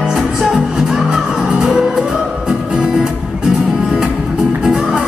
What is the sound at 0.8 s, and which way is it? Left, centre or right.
Music, centre.